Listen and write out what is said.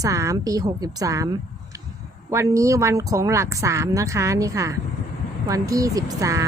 3 ปี 63 วันนี้วันของหลัก3นะคะนี่ค่ะ วันที่ 13